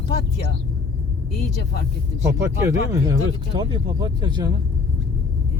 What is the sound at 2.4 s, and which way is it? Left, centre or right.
Speech, centre.